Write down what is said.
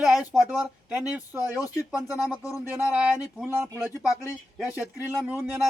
आहे स्पॉटवर, त्यांनी व्यवस्थित पंचनामा करून देणार आहे आणि फुलाची पाकळी या शेतकरीला मिळवून देणार.